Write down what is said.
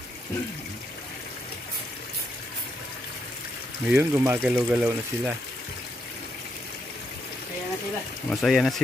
Ngayon, gumagalaw-galaw na sila. Masaya na sila. Masaya na sila.